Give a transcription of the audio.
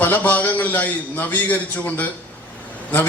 പല ഭാഗങ്ങളിലായി നവീകരിച്ചുകൊണ്ട്.